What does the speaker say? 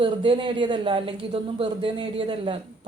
വെറുതെ നേടിയതല്ല, അല്ലെങ്കിൽ ഇതൊന്നും വെറുതെ നേടിയതല്ല.